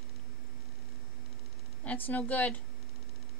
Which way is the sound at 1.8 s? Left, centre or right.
Left.